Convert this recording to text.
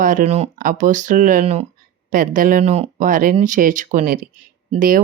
వారును అపొస్తలులను పెద్దలను వారిని చేర్చుకొనిరి.